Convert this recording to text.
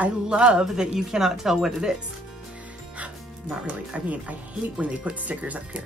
I love that you cannot tell what it is. Not really. I mean, I hate when they put stickers up here.